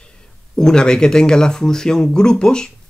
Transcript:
Una vez que tenga la función grupos,